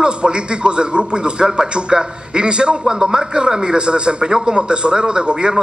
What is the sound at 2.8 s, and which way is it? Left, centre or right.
Speech, right.